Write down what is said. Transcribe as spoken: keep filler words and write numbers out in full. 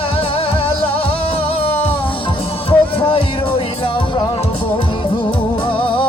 কোথায় রইলা প্রাণ বন্ধু?